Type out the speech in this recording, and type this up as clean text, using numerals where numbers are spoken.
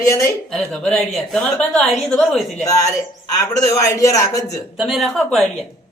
Idea નહીં? અરે જબર આઈડિયા, તમારી પાસે તો આઈડિયા જબર હોય છે લ્યા. તારે આપણે તો એવો આઈડિયા રાખે જ છે. તમે રાખો કોઈ આઈડિયા.